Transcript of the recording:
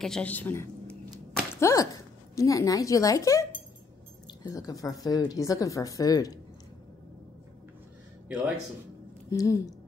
I just want to look. Isn't that nice? You like it? He's looking for food. He's looking for food. He likes them. Mm-hmm.